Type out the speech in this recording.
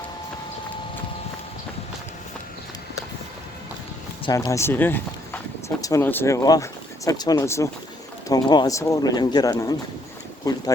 자, 다시 석촌호수와 석촌호수 동호와 서호를 연결하는.